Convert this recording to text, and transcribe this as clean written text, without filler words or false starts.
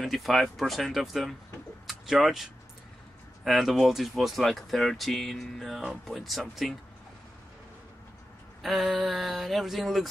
75% of the charge, and the voltage was like 13 point something, and everything looks